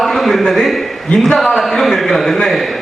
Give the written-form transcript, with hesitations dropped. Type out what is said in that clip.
இருந்தது, இந்த காலத்திலும் இருக்கிறதுன்னு.